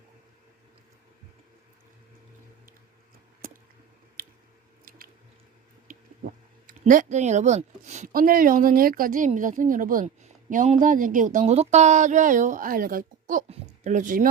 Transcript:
네, 시청자 여러분, 오늘 영상 여기까지입니다. 시청자 여러분, 영상 재밌게 보셨다면 구독과 좋아요, 알람까지 꾹꾹 눌러주시면.